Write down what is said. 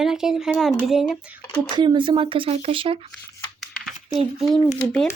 Merak ettim, hemen bilelim. Bu kırmızı makas arkadaşlar. Dediğim gibi.